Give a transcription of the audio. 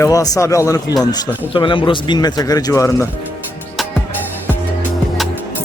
Devasa bir alanı kullanmışlar. Muhtemelen burası 1000 metrekare civarında.